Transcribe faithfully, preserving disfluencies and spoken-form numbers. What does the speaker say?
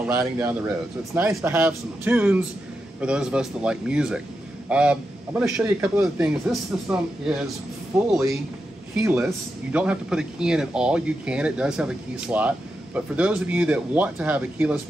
Riding down the road. So it's nice to have some tunes for those of us that like music. Um, I'm gonna show you a couple of things. This system is fully keyless. You don't have to put a key in at all. You can, it does have a key slot. But for those of you that want to have a keyless